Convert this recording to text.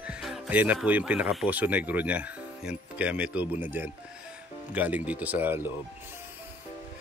Ayan na po yung pinaka-poso negro niya. Yan, kaya may tubo na dyan. Galing dito sa loob.